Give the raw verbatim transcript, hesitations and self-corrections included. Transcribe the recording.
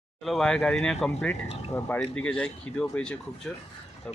চলো ভাইয়ের গাড়ি নিয়ে কমপ্লিট, এবার বাড়ির দিকে যাই, খিদেও পেয়েছে খুব জোর। তো।